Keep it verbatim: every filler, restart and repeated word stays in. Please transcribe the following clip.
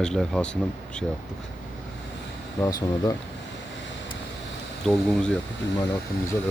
Levhasını şey yaptık. Daha sonra da dolgumuzu yapıp imalatımıza devam.